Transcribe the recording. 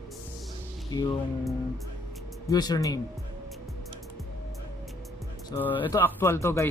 Yung username. So, ito actual to guys.